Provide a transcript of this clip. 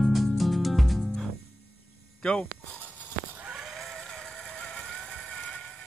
Go.